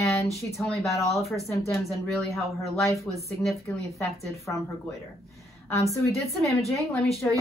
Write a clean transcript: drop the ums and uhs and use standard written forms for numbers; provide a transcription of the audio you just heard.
And she told me about all of her symptoms and really how her life was significantly affected from her goiter. So we did some imaging. Let me show you.